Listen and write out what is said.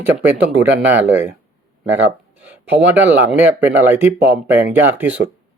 จำเป็นต้องดูด้านหน้าเลย นะครับ เพราะว่าด้านหลังเนี่ยเป็นอะไรที่ปลอมแปลงยากที่สุด